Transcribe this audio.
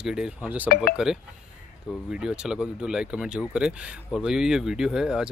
Dairy farm से संपर्क करें। तो वीडियो अच्छा लगा तो video like comment जरूर करें। और भाई ये वीडियो है आज।